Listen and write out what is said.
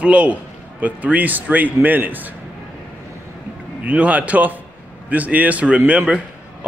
Flow for 3 straight minutes. You know how tough this is to remember?